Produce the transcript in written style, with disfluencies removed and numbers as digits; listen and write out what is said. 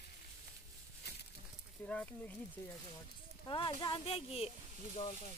ते रातले गीत जाई असे वाटत. हा, जान दे गी. गीत जावायला पाहिजे.